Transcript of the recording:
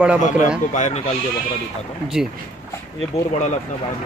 बड़ा बकरा है। आपको बाहर निकाल के बकरा दिखाता हूँ। जी। ये बोर बड़ा अपना बाहर।